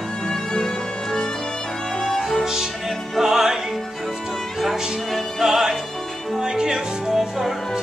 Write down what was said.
Passionate night after passionate night, I give over.